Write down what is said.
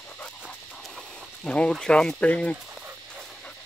No jumping.